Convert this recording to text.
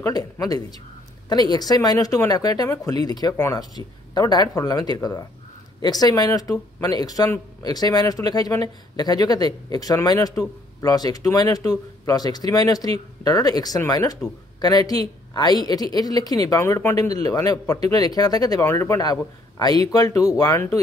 Equal n ମୁଁ ଦେଇଦେଇଛି। ତାହେଲେ X I minus two ମାନେ ଆକୁ ଏଠି ଆମେ ଖୋଲିକି ଦେଖିବା କ'ଣ ଆସୁଛି, ତାପରେ ଡାଇରେକ୍ଟ ଫର୍ମୁଲା ଆମେ ତିଆରି କରିଦେବା। X I minus two ମାନେ x one, x I minus two ଲେଖା ହେଇଛି ମାନେ ଲେଖାଯିବ କେତେ? X one minus two plus x two minus two plus x three minus three dot dot x n minus two। କାହିଁକିନା ଏଠି I ଏଠି ଲେଖିନି ବାଉଣ୍ଡେଡ଼ point ଏମିତି, ମାନେ particular ଲେଖିବା କଥା କେତେ? Bounded point I equal to 1 to।